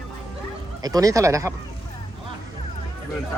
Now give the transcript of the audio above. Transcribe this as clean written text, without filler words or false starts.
ไอตัวนี้เท่าไหร่นะครับ